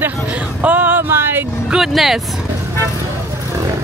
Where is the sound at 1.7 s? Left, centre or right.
Centre.